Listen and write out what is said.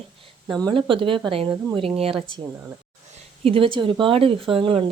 നമ്മൾ പൊതുവേ പറയുന്നത് മുരിങ്ങയിറച്ചി എന്നാണ്. ഇത് വെച്ച് ഒരുപാട് വിഭവങ്ങൾ.